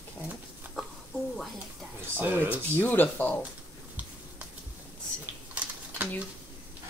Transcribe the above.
Okay. Oh, I like that. It Oh, it's says, beautiful. Let's see. Can you?